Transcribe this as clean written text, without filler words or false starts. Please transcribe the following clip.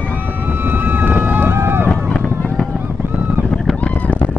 Discovery